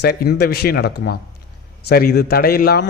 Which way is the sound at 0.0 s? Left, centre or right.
Left.